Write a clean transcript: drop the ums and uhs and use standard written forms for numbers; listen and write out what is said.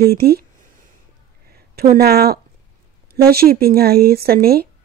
လေသည်။ထို့နောက်လက်ရှိပညာရေးစနစ်။